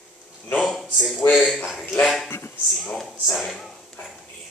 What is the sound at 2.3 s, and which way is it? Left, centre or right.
Speech, left.